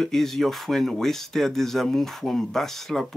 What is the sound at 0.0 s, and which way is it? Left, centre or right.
Speech, centre.